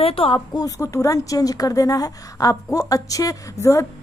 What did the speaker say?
तो आपको उसको तुरंत चेंज कर देना है। आपको अच्छे जो है।